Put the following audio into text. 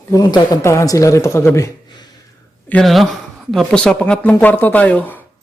Siguro nagkakantahan sila rito kagabi. Yan ano. Tapos sa pangatlong kwarto tayo.